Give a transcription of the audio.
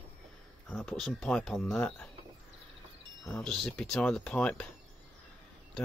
And I'll put some pipe on that, and I'll just zippy tie the pipe.